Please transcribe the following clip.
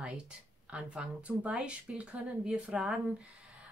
Anfangen. Zum Beispiel können wir fragen,